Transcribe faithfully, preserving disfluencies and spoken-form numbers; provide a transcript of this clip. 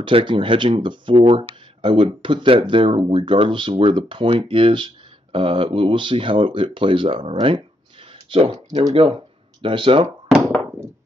Protecting or hedging the four. I would put that there regardless of where the point is. Uh, we'll, we'll see how it, it plays out, all right? So here we go. Dice out.